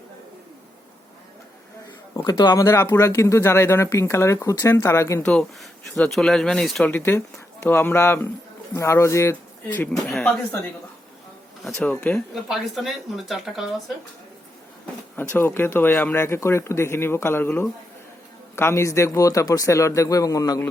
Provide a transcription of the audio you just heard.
ওকে, তো আমাদের আপুরা কিন্তু যারা এই ধরনের পিঙ্ক কালারে খুঁজছেন তারা কিন্তু সোজা চলে আসবেন এই স্টলটিতে। তো আমরা আরো যে হ্যাঁ। পাকিস্তানি এগুলো। আচ্ছা, ওকে। এগুলো পাকিস্তানি, মানে চারটা কালার আছে। আচ্ছা, ওকে। তো ভাই, আমরা এক এক করে একটু দেখে নিব কালারগুলো। কামিজ দেখবো, তারপর সালোয়ার দেখবো এবং ওড়নাগুলো।